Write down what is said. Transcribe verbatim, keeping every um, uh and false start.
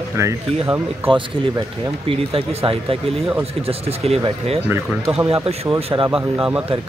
Right. कि हम एक कॉज के लिए बैठे हैं, हम पीड़िता की सहायता के लिए और उसके जस्टिस के लिए बैठे हैं। बिल्कुल। तो हम यहाँ पर शोर शराबा हंगामा कर।